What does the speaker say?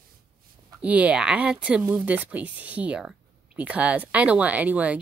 Yeah, I had to move this place here because I don't want anyone